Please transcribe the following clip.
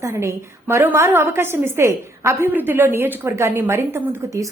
మరోమారు అవకాశం ఇస్తే అభివృద్ధిలో నియోజకవర్గాన్ని మరింత ముందుకు.